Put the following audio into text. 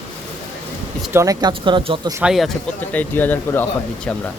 স্টোনে কাজ করা যত শাড়ি আছে প্রত্যেকটাই 2000 করে অফার দিচ্ছি আমরা।